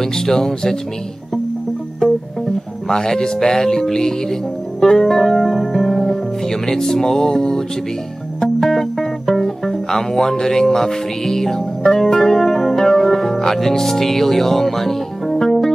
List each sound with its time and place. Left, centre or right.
0.0 s music: centre
2.0 s music: left
2.9 s speech: centre
6.5 s music: centre